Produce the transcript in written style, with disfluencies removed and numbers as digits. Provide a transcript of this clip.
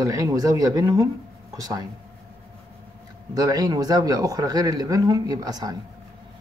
ضلعين وزاوية بينهم cosine، ضلعين وزاوية أخرى غير اللي بينهم يبقى sine.